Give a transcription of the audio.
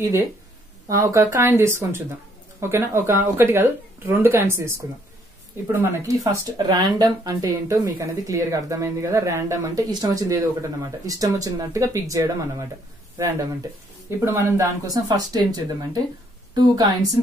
ఇదే ఒక కాయిన్ తీసుకొని చూద్దాం, ఓకేనా? ఒకటి కాదు, రెండు కాయిన్స్ తీసుకుందాం. ఇప్పుడు మనకి ఫస్ట్ ర్యాండమ్ అంటే ఏంటో మీకు అనేది క్లియర్ గా అర్థమైంది కదా. ర్యాండమ్ అంటే ఇష్టం వచ్చింది ఏదో ఒకటి అనమాట, ఇష్టం వచ్చినట్టుగా పిక్ చేయడం అనమాట ర్యాండమ్ అంటే. ఇప్పుడు మనం దానికోసం ఫస్ట్ ఏం చేద్దామంటే 2 కాయిన్స్.